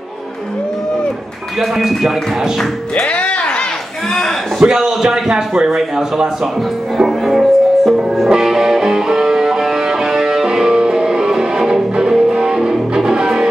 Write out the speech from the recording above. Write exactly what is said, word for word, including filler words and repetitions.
You guys want to hear some Johnny Cash? Yeah! We got a little Johnny Cash for you right now. It's our last song.